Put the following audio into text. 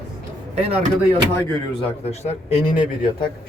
En arkada yatağı görüyoruz arkadaşlar. Enine bir yatak.